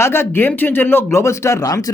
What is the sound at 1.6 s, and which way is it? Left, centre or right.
Speech, left.